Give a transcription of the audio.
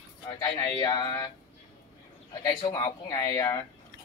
Rồi cây này cây số 1 của ngày.